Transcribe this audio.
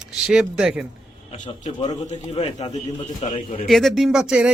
Shape দেখেন। আর সবচেয়ে বড় কথা কি ভাই, তাদের ডিম বাচ্চা তারাই করে। এদের ডিম বাচ্চা এরাই।